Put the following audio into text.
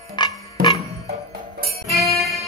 (no speech)